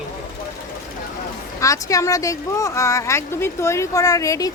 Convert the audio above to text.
আজকে আমরা দেখব একদমই তৈরি করা রেডি।